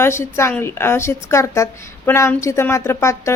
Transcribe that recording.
अशीच करतात, पण आमची तर मात्र पातळ.